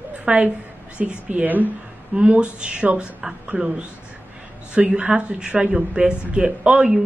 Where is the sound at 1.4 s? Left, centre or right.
Right.